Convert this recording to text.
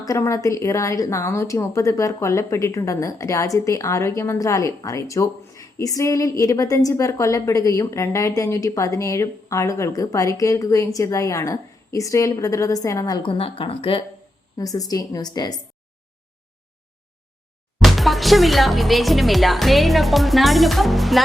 ആക്രമണത്തിൽ ഇറാനിൽ 430 പേർ കൊല്ലപ്പെട്ടിട്ടുണ്ടെന്ന് രാജ്യത്തെ ആരോഗ്യ മന്ത്രാലയം അറിയിച്ചു. ഇസ്രയേലിൽ 25 പേർ കൊല്ലപ്പെടുകയും 2517 ആളുകൾക്ക് പരിക്കേൽക്കുകയും ചെയ്തതായാണ് ഇസ്രയേൽ പ്രതിരോധ സേന നൽകുന്ന കണക്ക്. News 16 news desk. പക്ഷമില്ല, വിവേചനമില്ല. നേരിനൊപ്പം, നാടിനൊപ്പം.